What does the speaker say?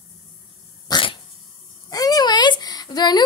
Anyways, if there are new